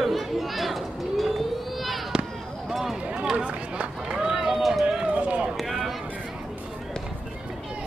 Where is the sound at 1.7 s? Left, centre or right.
Centre.